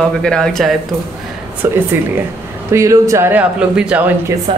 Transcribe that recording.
अगर आ जाए तो। सो इसीलिए तो ये लोग जा रहे हैं, आप लोग भी जाओ इनके साथ।